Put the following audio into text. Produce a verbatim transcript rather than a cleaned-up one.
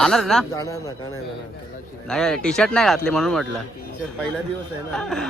जाणार ना? जाणार ना, का नाही जाणार? नाही, टी शर्ट नाही घातली म्हणून म्हटलं. पहिला दिवस आहे ना.